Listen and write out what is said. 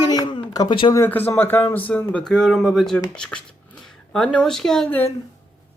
Gireyim. Kapı çalıyor kızım, bakar mısın? Bakıyorum babacığım. Çıkışt. Anne hoş geldin.